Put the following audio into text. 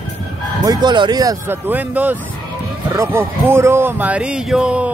Muy coloridas sus atuendos, rojo oscuro, amarillo,